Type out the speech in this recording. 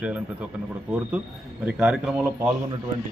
చేయాలని ప్రతి ఒక్కరిని కూడా కోరుతూ, మరి కార్యక్రమంలో పాల్గొన్నటువంటి.